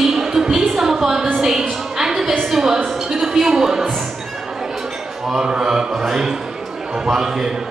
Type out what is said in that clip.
To please come upon the stage and to bestow us with a few words. और बधाई भोपाल के।